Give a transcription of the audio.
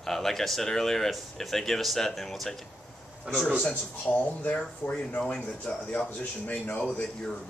Like I said earlier, if they give us that, then we'll take it. Is there a sense of calm there for you, knowing that the opposition may know that you're